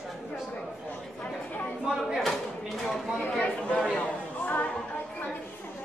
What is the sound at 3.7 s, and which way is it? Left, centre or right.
Speech, centre.